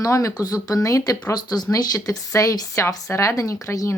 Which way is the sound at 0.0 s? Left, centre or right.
Left.